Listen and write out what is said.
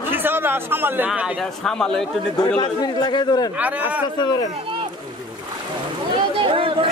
সামালে একটু 5 মিনিট লাগাই ধরেন, আস্তে আস্তে ধরেন।